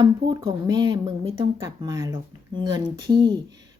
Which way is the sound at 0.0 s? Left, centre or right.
Centre.